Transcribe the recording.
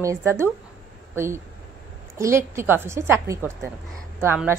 মেজদাদু ওই ইলেকট্রিক অফিসে চাকরি করতেন। তো আমরা